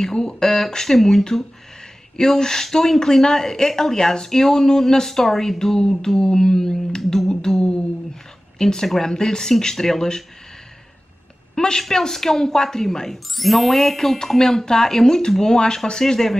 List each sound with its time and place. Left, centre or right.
0.0 s a woman's voice: centre
11.5 s a sound: centre
11.8 s a woman's voice: centre